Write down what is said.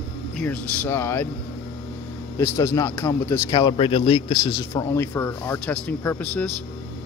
Here's the side. This does not come with this calibrated leak. This is only for our testing purposes.